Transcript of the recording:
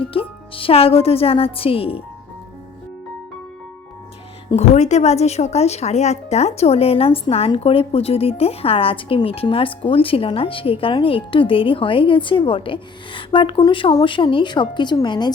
স্বাগত জানাচ্ছি। ঘড়িতে বাজে সকাল 8:30। চলে এলাম স্নান করে পুজো দিতে। আর আজকে মিঠিমার স্কুল ছিল না, সেই কারণে একটু দেরি হয়ে গেছে বটে, বাট কোনো সমস্যা নেই, সব কিছু ম্যানেজ।